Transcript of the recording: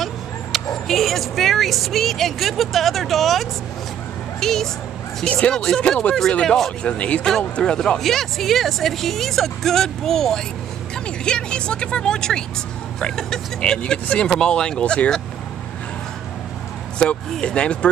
He is very sweet and good with the other dogs. He's kenneled with three other dogs, isn't he? He's kenneled with three other dogs. Yes, he is, and he's a good boy. Come here, and he's looking for more treats. Right, and you get to see him from all angles here. So his name is Bruce.